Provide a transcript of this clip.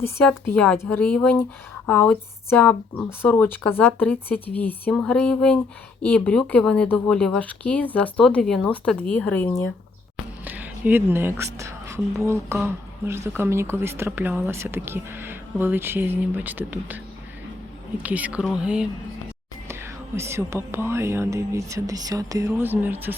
55 гривень. А ось ця сорочка за 38 гривень. І брюки вони доволі важкі за 192 гривні. Від Next футболка. Може, така мені колись траплялася, такі величезні, бачите, тут якісь круги. Ось о папая, дивіться, 10 розмір, це.